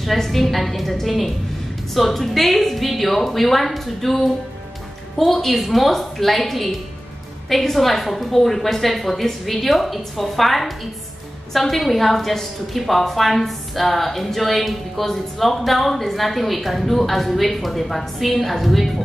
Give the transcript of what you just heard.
Interesting and entertaining. So today's video, we want to do who is most likely. Thank you so much for people who requested for this video. It's for fun. It's something we have just to keep our fans enjoying because it's lockdown. There's nothing we can do as we wait for the vaccine, as we wait for